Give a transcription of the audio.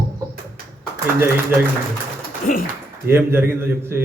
ఏం జరిగిందంటే, ఏం జరిగిందో చెప్తే.